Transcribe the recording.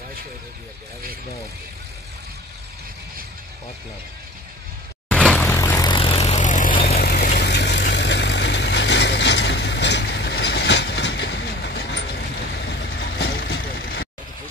బాగుంది పార్క్ లాగా.